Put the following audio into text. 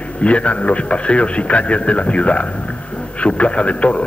Llenan los paseos y calles de la ciudad, su plaza de toros.